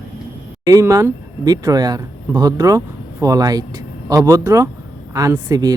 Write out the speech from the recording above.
বেইমান, বিট্রয়ার। ভদ্র, পলাইট। অভদ্র, আনসিভিল।